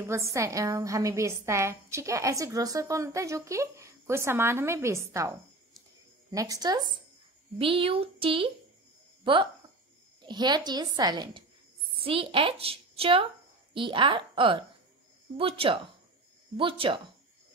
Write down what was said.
हमें बेचता है, ठीक है। ऐसे ग्रोसर कौन होता है? जो कि कोई सामान हमें बेचता हो। Next is BUT, ब, here T is silent, CH च, ER अर, बुचर, बुचर।